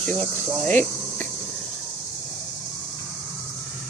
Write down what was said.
She looks like.